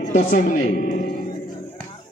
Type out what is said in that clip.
Tosa mangei.